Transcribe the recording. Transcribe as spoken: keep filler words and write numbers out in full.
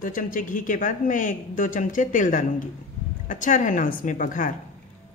दो चमचे घी के बाद मैं एक दो चमचे तेल डालूंगी। अच्छा रहना उसमें बघार।